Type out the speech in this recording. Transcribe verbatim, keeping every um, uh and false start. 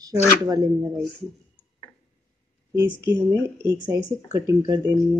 Shirt वाले में लगाई थी। ये इसकी हमें एक साइड से कटिंग कर देनी है।